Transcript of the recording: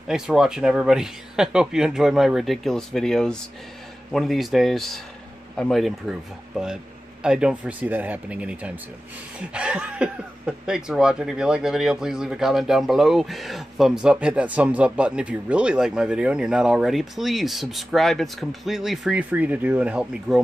Thanks for watching, everybody. I hope you enjoy my ridiculous videos. One of these days, I might improve, but I don't foresee that happening anytime soon. Thanks for watching. If you like the video, please leave a comment down below. Thumbs up, hit that thumbs up button if you really like my video and you're not already. Please subscribe. It's completely free for you to do and help me grow.